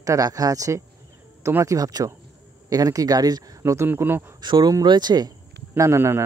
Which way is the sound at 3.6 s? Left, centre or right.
Right.